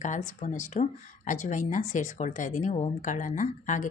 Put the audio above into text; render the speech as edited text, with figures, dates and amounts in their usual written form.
1/4 ಸ್ಪೂನಷ್ಟು ಅಜ್ವೈನ್ನ ಸೇರಿಸ್ಕೊಳ್ತಾ ಇದ್ದೀನಿ, ಓಂ ಕಾಳನ್ನು. ಹಾಗೆ.